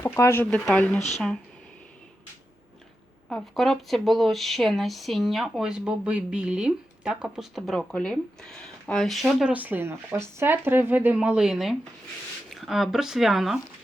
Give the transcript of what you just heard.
Покажу детальніше. В коробці було ще насіння, ось боби білі та капуста брокколі. Щодо рослинок, ось це три види малини, брусвяна.